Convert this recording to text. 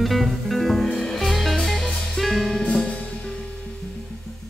(no speech)